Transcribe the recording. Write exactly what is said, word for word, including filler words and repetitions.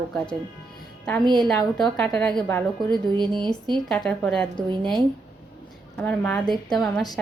কাটেন। তা আমি এই লাউটাও কাটার আগে ভালো করে ধুয়ে নিয়েছি, কাটার পরে আর ধুই নাই। আমার মা দেখতাম আমার।